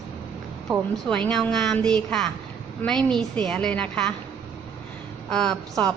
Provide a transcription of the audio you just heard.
ผมสวยเงางามดีค่ะ ไม่มีเสียเลยนะคะ สอบ